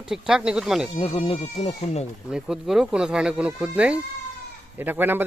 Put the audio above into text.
ঠিকঠাক নিখুঁত মানের? নিখুঁত, নিখুঁত, কোনো খুন নেই। নিখুঁত গরু, কোনো ধরনের কোনো খুঁত নেই। এটা কয় নাম্বার?